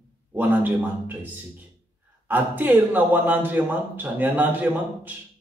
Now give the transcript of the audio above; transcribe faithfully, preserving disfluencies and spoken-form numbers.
ho an'Andriamanitra isika. Aterina ho an'Andriamanitra ny an'Andriamanitra.